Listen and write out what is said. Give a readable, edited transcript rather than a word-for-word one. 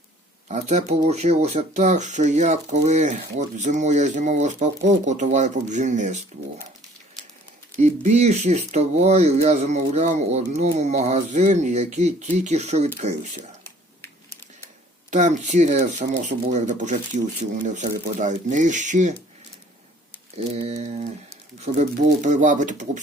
А це вийшло так, що я коли от зимою я знімав розпаковку товарів по бджільництву, і більшість товарів я замовляв у одному магазині, який тільки що відкрився. Там ціни, само собою, як для початківців, вони все випадають нижчі, щоб було привабити покупців.